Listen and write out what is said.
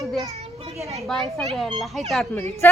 Bye सगळ्यांना. हाय आतमध्ये. चल.